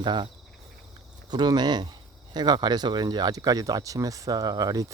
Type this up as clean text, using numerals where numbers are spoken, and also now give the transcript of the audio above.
구름에 해가 가려서 그런지 아직까지도 아침 햇살이.